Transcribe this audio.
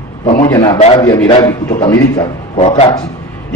Pamoja na baadhi ya miradi kutokamilika kwa wakati.